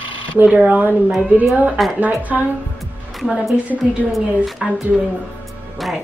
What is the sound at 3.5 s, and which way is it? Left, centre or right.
Speech, right.